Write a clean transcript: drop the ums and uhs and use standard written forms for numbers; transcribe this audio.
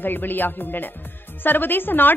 வெளியாகியுள்ளன. சர்வதேச நாடு.